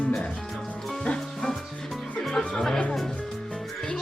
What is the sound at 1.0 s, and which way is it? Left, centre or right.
Speech, left.